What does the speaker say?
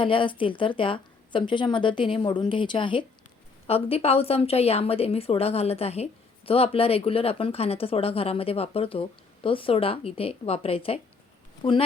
झाल्या असतील तर त्या चमच्याच्या मदतीने मोडून घ्यायच्या आहेत. अगदी पाव चमचा यामध्ये मी सोडा घालत आहे. जो आपला रेग्युलर आपण खाण्याचा सोडा घरामध्ये वापरतो तोच सोडा इथे वापरायचा आहे. पुन्हा.